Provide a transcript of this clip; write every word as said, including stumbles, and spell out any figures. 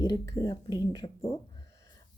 இருக்குது அப்படின்றப்போ.